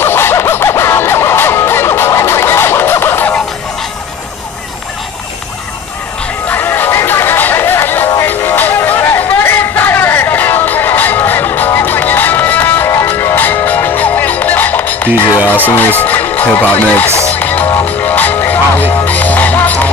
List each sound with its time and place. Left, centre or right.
0.0 s music: left
6.5 s music: left